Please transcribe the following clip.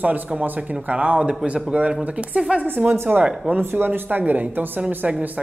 Acessórios que eu mostro aqui no canal. Depois a galera pergunta: o que que você faz com esse monte de celular? Eu anuncio lá no Instagram. Então, se você não me segue no Instagram,